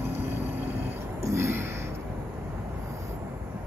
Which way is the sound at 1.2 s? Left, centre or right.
Right.